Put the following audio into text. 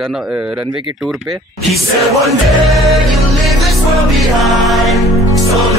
Runway की tour पे।